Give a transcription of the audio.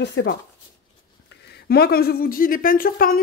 Je sais pas. Moi, comme je vous dis, les peintures par